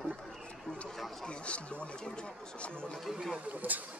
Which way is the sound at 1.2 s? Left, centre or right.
Left.